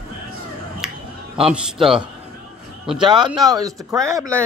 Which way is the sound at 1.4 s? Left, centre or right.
Centre.